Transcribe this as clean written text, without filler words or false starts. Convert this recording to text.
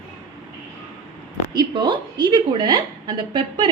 இப்போ இது கூட அந்த பெப்பர்.